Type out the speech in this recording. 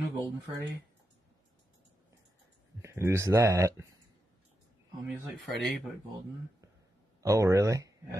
You know Golden Freddy? Who's that? He's like Freddy, but golden. Oh, really? Yeah.